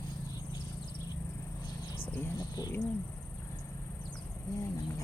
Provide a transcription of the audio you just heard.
So, ayan na po yun. Ayan, ang